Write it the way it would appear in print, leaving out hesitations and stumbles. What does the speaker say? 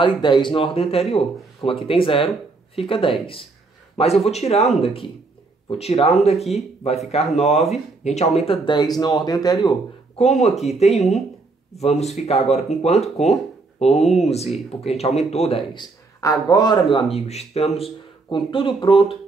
Vale 10 na ordem anterior. Como aqui tem 0, fica 10. Mas eu vou tirar um daqui. Vou tirar um daqui, vai ficar 9. A gente aumenta 10 na ordem anterior. Como aqui tem 1, vamos ficar agora com quanto? Com 11, porque a gente aumentou 10. Agora, meu amigo, estamos com tudo pronto.